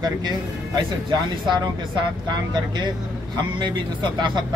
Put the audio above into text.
करके ऐसे जानिसारों के साथ काम करके हम में भी जो ताकत।